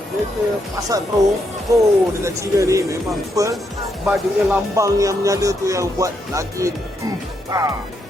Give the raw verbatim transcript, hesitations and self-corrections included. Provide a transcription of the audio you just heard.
Kereta Passat Pro. Oh, dekat China ni memang pearl. Sebab dia punya lambang yang menyala tu yang buat lagi mm, ah.